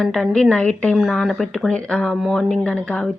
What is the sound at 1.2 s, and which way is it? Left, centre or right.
Speech, centre.